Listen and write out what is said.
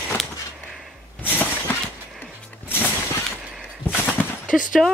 To start